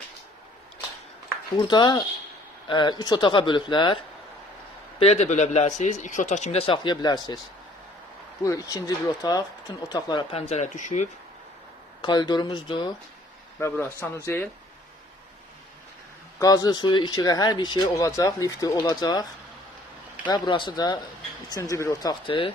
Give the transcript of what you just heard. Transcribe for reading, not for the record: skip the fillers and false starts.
Burada 3 otağa bölüblər. Belə də bölə bilərsiniz, 2 otaq kimi də saxlaya bilərsiniz. Bu ikinci bir otaq. Bütün otaqlara pəncərə düşüb. Koridorumuzdur və bura sanuzel. Qazı, suyu, işığı, hər bir şey olacaq, lifti olacaq. Və burası da üçüncü bir otaqdır.